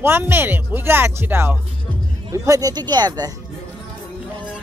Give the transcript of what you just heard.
1 minute. We got you, though. We putting it together.